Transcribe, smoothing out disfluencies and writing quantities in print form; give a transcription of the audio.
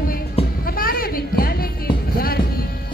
हमारे विद्यालय के विद्यार्थी।